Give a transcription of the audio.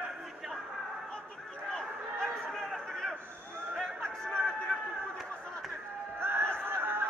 Action à l'intérieur. Action à l'intérieur, tout le monde face à la tête. Face à la tête.